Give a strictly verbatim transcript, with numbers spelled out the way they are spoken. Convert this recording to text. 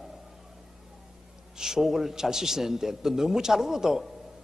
속을 잘 씻어내는데 또 너무 잘 울어도.